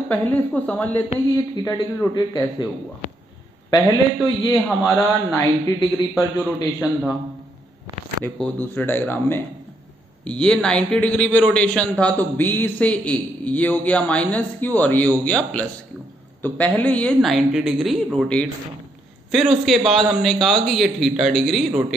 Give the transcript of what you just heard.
पहले इसको समझ लेते हैं कि ये theta degree rotate कैसे हुआ। पहले तो ये हमारा 90 डिग्री पर जो रोटेशन था, देखो दूसरे डायग्राम में ये 90 डिग्री पे रोटेशन था, तो B से A ये हो गया माइनस क्यू और ये हो गया प्लस क्यू। तो पहले ये 90 डिग्री रोटेट था, फिर उसके बाद हमने कहा कि ये theta degree rotate.